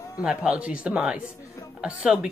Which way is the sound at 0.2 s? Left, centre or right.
Centre.